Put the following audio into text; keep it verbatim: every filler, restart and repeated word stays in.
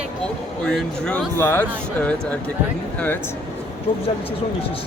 O, oyuncular, evet, erkek kadın, evet. Çok güzel bir sezon geçti.